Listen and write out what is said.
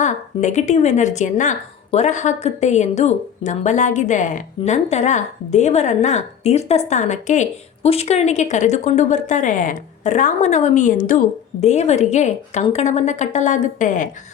Negative ಎನರ್ಜಿಯನ್ನ ಹೊರಹಾಕುತ್ತೆ ಎಂದು ನಂಬಲಾಗಿದೆ. ನಂತರ ದೇವರನ್ನ ತೀರ್ಥಸ್ಥಾನಕ್ಕೆ, ಪುಷ್ಕರಣಿಗೆ ಕರೆದುಕೊಂಡು ಬರ್ತಾರೆ. ರಾಮನವಮಿಯಂದು ದೇವರಿಗೆ ಕಂಕಣವನ್ನು ಕಟ್ಟಲಾಗುತ್ತೆ.